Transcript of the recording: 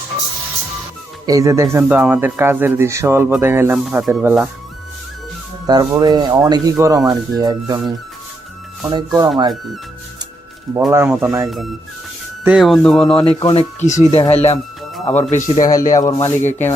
এই যে দেখছেন তো আমাদের কাজের দৃশ্য অল্প দেখাইলাম রাতের বেলা। তারপরে অনেকই গরম আর কি, একদমই অনেক গরম আর কি, বলার মতো না একদমই। তে বন্ধুগণ, অনেক অনেক কিছুই দেখাইলাম, আবার বেশি দেখাইলে আবার মালিকের।